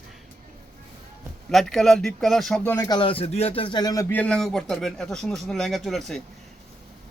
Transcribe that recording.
Light colour, deep colour, সব ধরনের colour আছে। 2000 টাকা চাইলে আমরা বিয়ের লেহেঙ্গা পরতে পারবেন। এত সুন্দর সুন্দর লেহেঙ্গা চলে আসছে।